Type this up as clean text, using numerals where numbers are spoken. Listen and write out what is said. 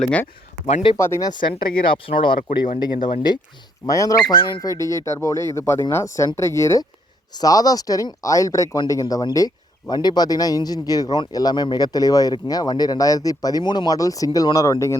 வண்டி பார்த்தீங்கன்னா சென்டர் கீர் ஆப்ஷனோட வரக்கூடிய வண்டிங்க இந்த வண்டி. மகேந்திரா 595 DI டர்போலே இது பார்த்தீங்கன்னா சென்டர் கீரு, சாதா steering, oil break வண்டிங்க இந்த வண்டி. வண்டி பார்த்தீங்கன்னா இன்ஜின், கீர், கிரவுண்ட் எல்லாமே மிக தெளிவாக இருக்குங்க. வண்டி 2013 model, single owner வண்டிங்க.